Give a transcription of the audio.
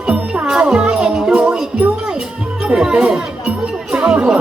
สงสารน่าเอ็นดูอีกด้วย เสด็จแม่ ไม่สงสาร